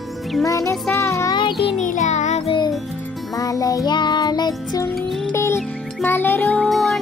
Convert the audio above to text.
മനസാകെ നിലാവ്, മലയാള ചുണ്ടിൽ മലരോണ.